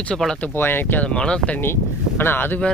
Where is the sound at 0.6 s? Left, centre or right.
Left.